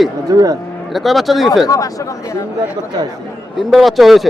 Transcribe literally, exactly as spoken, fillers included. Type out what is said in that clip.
এটা কয় বাচ্চা দিয়েছে? তিনবার বাচ্চা হয়েছে।